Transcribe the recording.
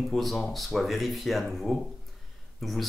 Composants soient vérifiés à nouveau, nous vous